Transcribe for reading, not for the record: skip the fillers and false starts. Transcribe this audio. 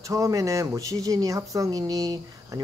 처음에는 뭐 CG니 합성이니 아니면